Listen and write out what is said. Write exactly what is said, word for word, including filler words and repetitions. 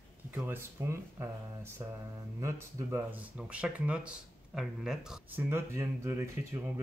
qui correspond à sa note de base. Donc chaque note a une lettre. Ces notes viennent de l'écriture anglaise.